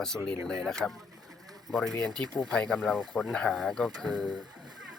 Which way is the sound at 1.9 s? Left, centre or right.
Centre.